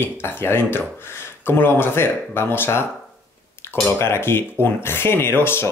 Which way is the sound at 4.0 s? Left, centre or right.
Left.